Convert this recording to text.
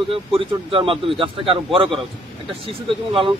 পরিচর্যার মাধ্যমে গাছটাকে আরো বড় করা উচিত। একটা শিশুকে যেমন লালন